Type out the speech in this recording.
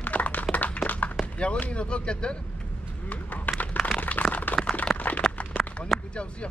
Ia ʻoni notre capitaine. Oni kutia aussi.